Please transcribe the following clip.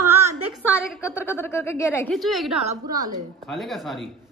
हाँ देख सारे कतर कतर करके गिर रखे चूहे की ढाला बुरा हाल है। खा लेगा सारी?